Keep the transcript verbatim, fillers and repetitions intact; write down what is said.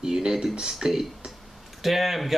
United States. Damn.